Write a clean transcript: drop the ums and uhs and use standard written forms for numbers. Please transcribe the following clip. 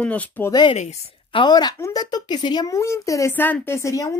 Unos poderes. Ahora, un dato que sería muy interesante sería un